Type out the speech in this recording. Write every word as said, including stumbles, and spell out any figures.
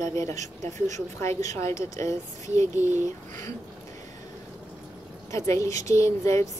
Wer dafür schon freigeschaltet ist, vier G. Tatsächlich stehen selbst